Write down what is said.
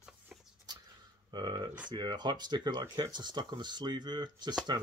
It's the hype sticker that I kept stuck on the sleeve here. Just standard.